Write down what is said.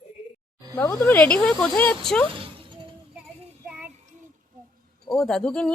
বাবু, তুমি রেডি হয়ে কোথায় যাচ্ছ? ও দাদুকে নিয়ে।